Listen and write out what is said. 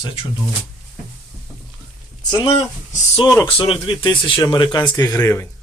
Все чудово. Ціна 40-42 тисячі американських гривень.